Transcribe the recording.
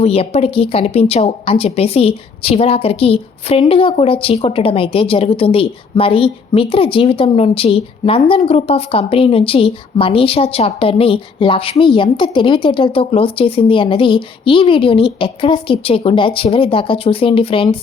ఎప్పటికీ కనిపించవు అని చెప్పేసి చివరాఖరికి ఫ్రెండ్గా కూడా చీకొట్టడం అయితే జరుగుతుంది. మరి మిత్ర జీవితం నుంచి నందన్ group of company నుంచి మనీషా చాప్టర్ని లక్ష్మి ఎంత తెలివితేటలతో క్లోజ్ చేసింది అన్నది ఈ వీడియోని ఎక్కడ స్కిప్ చేయకుండా చివరి దాకా చూసేయండి ఫ్రెండ్స్.